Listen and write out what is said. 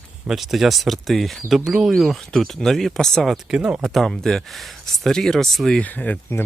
Бачите, я сорти дублюю, тут нові посадки, ну а там, де старі росли, не